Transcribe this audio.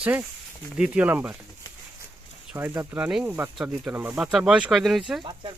দ্বিতীয় নাম্বার, 6 দাঁত রানিং, বাচ্চা দ্বিতীয় নাম্বার। বাচ্চার বয়স কয়দিন হয়েছে? বাচ্চার।